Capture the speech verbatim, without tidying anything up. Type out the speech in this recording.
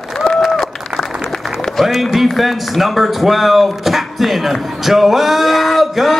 Playing defense, number twelve, Captain Joel Gonzalez.